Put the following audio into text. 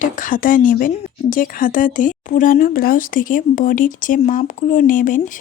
একটা খাতা নেবেন, যে খাতাতে পুরানো ব্লাউজ থেকে বডির যে মাপগুলো নেবেন।